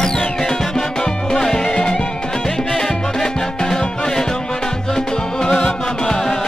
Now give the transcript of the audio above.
Ndenge ezanga mokuwa ye, na ndenge ekobetaka lokola elongo na nzoto mama.